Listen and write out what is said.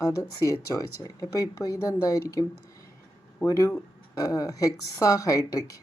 അത് CHOH ആയി. അപ്പോൾ ഇപ്പോൾ ഇതെന്തായിരിക്കും? ഒരു ഹെക്സാഹൈഡ്രിക്.